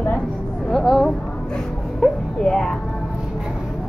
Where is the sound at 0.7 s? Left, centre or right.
Centre.